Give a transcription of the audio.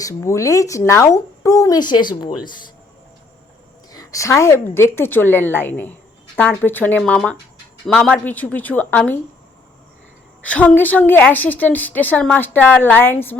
Bull is now two Mrs Bulls. সাহেব দেখতে চললেন লাইনে, তার পেছনে মামা, মামার পিছু পিছু আমি, সঙ্গে সঙ্গে assistant station master, lines.